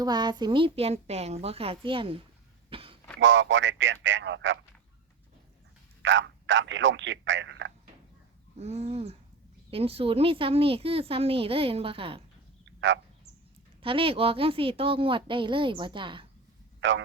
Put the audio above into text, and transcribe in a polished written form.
ว่าสิมีเปลี่ยนแปลงบ่ค่ะเซียน บ่ได้เปลี่ยนแปลงหรอกครับ ตามที่ลงคลิปไปนั่นล่ะ เป็นสูตรมีซ้ำนี่คือซ้ำนี่เลยเห็นบ่ค่ะ ครับ ถ้าเลขออกจังซี่ต่องวดได้เลยบ่จ้า ต้อง